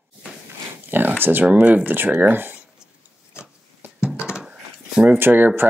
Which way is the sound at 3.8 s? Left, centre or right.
Right.